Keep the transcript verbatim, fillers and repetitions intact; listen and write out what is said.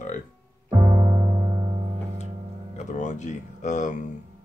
Sorry. Got the wrong G. Um.